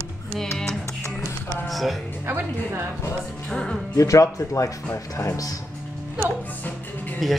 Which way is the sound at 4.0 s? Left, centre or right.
Left.